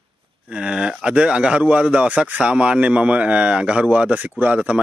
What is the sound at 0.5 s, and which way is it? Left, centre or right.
Speech, right.